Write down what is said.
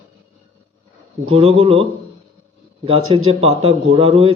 গুঁড়োগুলো গাছের যে পাতা গোড়া রয়েছে।